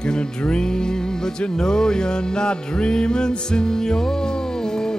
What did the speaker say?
In a dream, but you know you're not dreaming, senor.